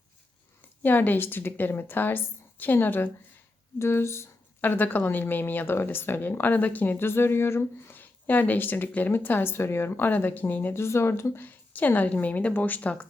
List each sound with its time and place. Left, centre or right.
0.8 s speech: left
3.8 s speech: left
4.6 s speech: left
7.9 s speech: left
10.8 s speech: left
11.4 s speech: left